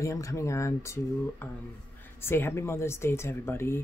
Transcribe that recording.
I'm coming on to say Happy Mother's Day to everybody.